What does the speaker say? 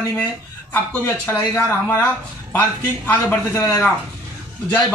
में आपको भी अच्छा लगेगा और हमारा भारत किंग आगे बढ़ते चला जाएगा। जय।